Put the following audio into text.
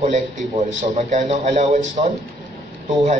Collectible. So, magkano ang allowance nun? 200.